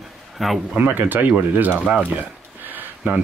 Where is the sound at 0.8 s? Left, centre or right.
Right.